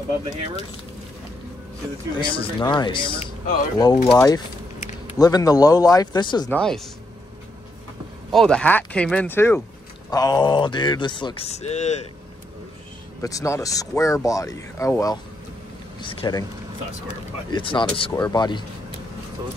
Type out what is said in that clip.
Above the hammers. See the two hammers This is right there? nice. Hammer. Oh, okay. Low life. Living the low life. This is nice. Oh, the hat came in too. Oh, dude, this looks sick. But it's not a square body. Oh, well. Just kidding. It's not a square body. It's not a square body. So